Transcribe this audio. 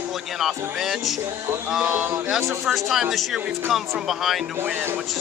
Again off the bench. That's the first time this year we've come from behind to win, which is